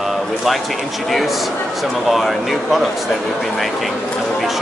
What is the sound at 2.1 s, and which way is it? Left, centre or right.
Speech, centre.